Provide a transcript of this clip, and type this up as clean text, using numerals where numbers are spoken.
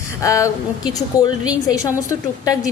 কিছু cold drinks, এই সমস্ত টুকটাক।